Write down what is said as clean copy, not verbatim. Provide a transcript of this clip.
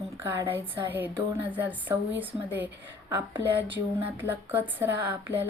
काढायचा आहे. 2026मध्ये आपल्या जीवनातला कचरा आपल्याला.